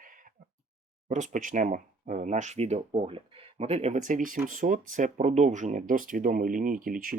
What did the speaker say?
Розпочнемо наш відеоогляд. Модель MVC 800 – це продовження досить відомої лінійки лічильників.